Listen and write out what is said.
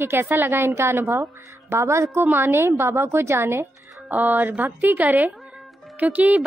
कि कैसा लगा इनका अनुभव। बाबा को माने, बाबा को जाने और भक्ति करे, क्योंकि।